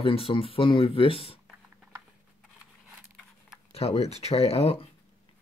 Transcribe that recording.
Having some fun with this. Can't wait to try it out.